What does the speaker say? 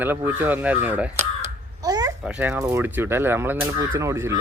ഇന്നലെ പൂച്ച വന്നായിരുന്നു ഇവിടെ, പക്ഷെ ഞങ്ങൾ ഓടിച്ചു വിട്ടു അല്ലേ? നമ്മൾ ഇന്നലെ പൂച്ചനെ ഓടിച്ചില്ലേ?